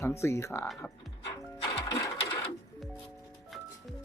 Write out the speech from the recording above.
ทั้ง 4 ขาครับ